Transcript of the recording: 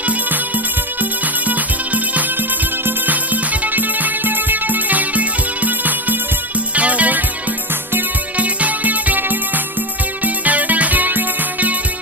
(no speech)